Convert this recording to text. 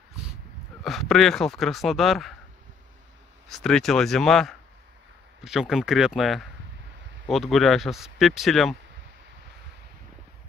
Приехал в Краснодар. Встретила зима, причем конкретная. Вот гуляю сейчас с пепселем.